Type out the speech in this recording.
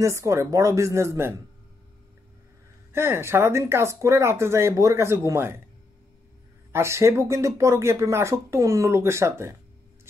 করে, বড় বিজনেসম্যান। হ্যাঁ, সারাদিন কাজ করে রাতে যায় বউয়ের কাছে ঘুমায়, আর সে বউ কিন্তু পরকীয়া প্রেমে আসক্ত অন্য লোকের সাথে।